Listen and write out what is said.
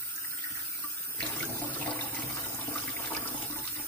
(no speech)